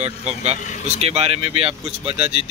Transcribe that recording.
.com का, उसके बारे में भी आप कुछ बता दीजिए।